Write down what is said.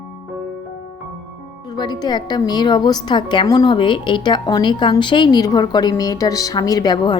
শ্বশুরবাড়িতে একটা মেয়ের অবস্থা কেমন হবে এইটা অনেকাংশেই নির্ভর করে মেয়েটার স্বামীর ব্যবহার।